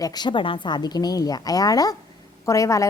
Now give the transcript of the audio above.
രക്ഷപ്പെടാൻ സാധിക്കണേ ഇല്ല. അയാൾ കുറേ വല.